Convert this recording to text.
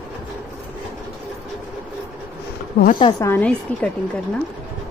बहुत आसान है इसकी कटिंग करना।